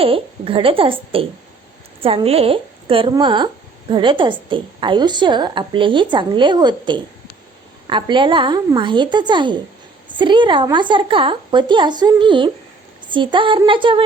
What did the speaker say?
घडत असते, चांगले कर्म घडत असते, आयुष्य आपलेही चांगले होते. आपल्याला माहीतच आहे, श्रीरामासारखा पती असूनही सीताहरणाच्या.